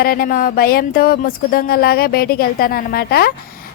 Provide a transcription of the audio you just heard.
భయంతో ముసుగు దొంగలాగా బయటికి వెళ్తాను అనమాట.